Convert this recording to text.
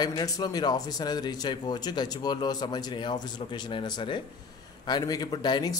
5 మినిట్స్లో మీరు ఆఫీస్ అనేది రీచ్ అయిపోవచ్చు, గచ్చిబౌలిలో సంబంధించిన ఏ ఆఫీస్ లొకేషన్ అయినా సరే. అండ్ మీకు ఇప్పుడు డైనింగ్.